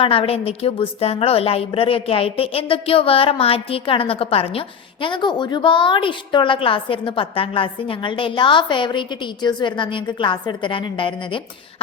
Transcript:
അവിടെ എന്തൊക്കെയോ പുസ്തകങ്ങളോ ലൈബ്രറിയൊക്കെ ആയിട്ട് എന്തൊക്കെയോ വേറെ മാറ്റിയേക്കാണെന്നൊക്കെ പറഞ്ഞു. ഞങ്ങൾക്ക് ഒരുപാട് ഇഷ്ടമുള്ള ക്ലാസ് ആയിരുന്നു 10ാം ക്ലാസ്. ഞങ്ങളുടെ എല്ലാ ഫേവറേറ്റ് ടീച്ചേഴ്സും ആയിരുന്നു അന്ന് ഞങ്ങൾക്ക് ക്ലാസ് എടുത്തുതരാനുണ്ടായിരുന്നത്.